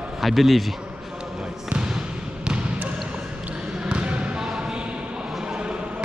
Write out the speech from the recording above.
I believe. Nice.